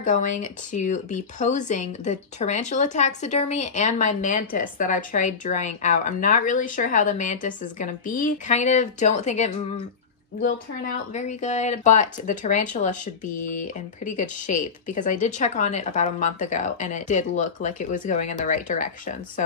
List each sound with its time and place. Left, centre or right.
0.0 s speech: left
11.1 s speech: left